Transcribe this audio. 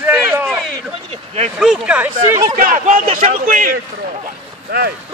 Luca, sì. Luca, guarda, siamo qui! Dai.